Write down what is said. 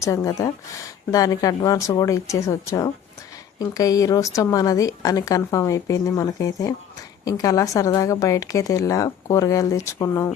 వచ్చాం కదా, దానికి అడ్వాన్స్ కూడా ఇచ్చేసి వచ్చాం. ఇంకా ఈ రోజుతో మనది అని కన్ఫర్మ్ అయిపోయింది మనకైతే. ఇంకా అలా సరదాగా బయటకైతే వెళ్ళాం, కూరగాయలు తెచ్చుకున్నాం.